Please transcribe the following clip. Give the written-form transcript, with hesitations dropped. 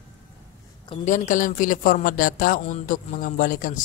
Kemudian kalian pilih format data untuk mengembalikan.